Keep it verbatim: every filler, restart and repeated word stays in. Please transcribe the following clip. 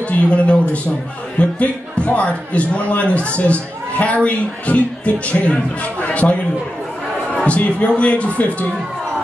You're gonna know this song. The big part is one line that says, "Harry, keep the change." That's all you gotta do. You see, if you're over the age of fifty,